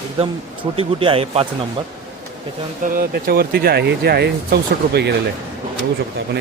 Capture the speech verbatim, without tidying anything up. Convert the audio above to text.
एकदम छोटी गुटी आहे, पाच नंबर. त्याच्यानंतर त्याच्यावरती जे आहे जे आहे चौसष्ट रुपये गेलेलं आहे, बघू शकतो आपण.